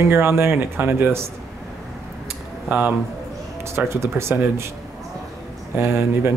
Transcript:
Finger on there, and it kind of just starts with the percentage and eventually.